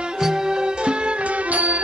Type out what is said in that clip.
(no speech)